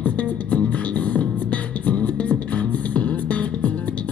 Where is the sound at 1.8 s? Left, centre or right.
Left.